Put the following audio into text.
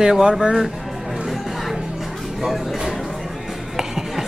At Whataburger?